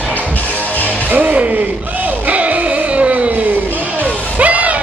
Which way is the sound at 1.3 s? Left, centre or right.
Right.